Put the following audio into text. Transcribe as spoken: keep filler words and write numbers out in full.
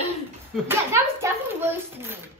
Yeah, that was definitely worse than me.